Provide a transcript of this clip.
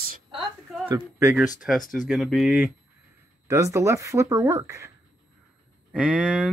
The biggest test is going to be, does the left flipper work? And